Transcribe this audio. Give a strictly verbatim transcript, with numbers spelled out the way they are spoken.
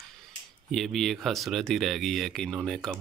ये भी एक हसरत ही रह गई है कि इन्होंने कब।